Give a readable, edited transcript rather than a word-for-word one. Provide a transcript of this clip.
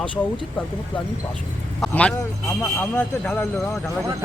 Pass হওয়া উচিত, তার কোনো প্ল্যানিং পাস হয়নি। আমরা হচ্ছে ঢালার লোক, আমরা ঢালাই।